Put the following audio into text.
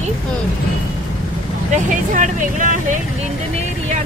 तर हे झाड वेगळं आहे, लिंडनेरिया.